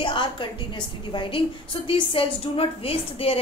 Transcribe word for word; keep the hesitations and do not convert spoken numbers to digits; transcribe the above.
Are continuously dividing. So these cells do not waste their